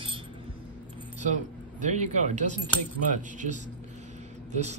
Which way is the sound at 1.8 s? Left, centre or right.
Right.